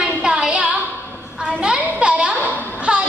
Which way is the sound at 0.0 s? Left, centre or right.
Centre.